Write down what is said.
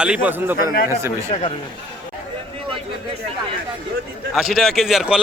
আলি পছন্দ করেন মনে হচ্ছে বেশি। 80 টাকা কেজি। আর কলা?